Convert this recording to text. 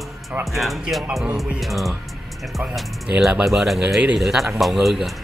Mặc dù em chưa ăn bào ngư bây giờ. Em coi hình. Vậy là Piper đang gợi ý đi thử thách ăn bào ngư kìa.